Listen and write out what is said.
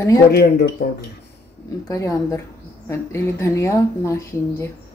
Coriander powder. Кориандр или dhania на хинди.